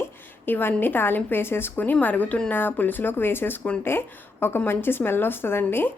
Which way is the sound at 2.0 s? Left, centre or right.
Left.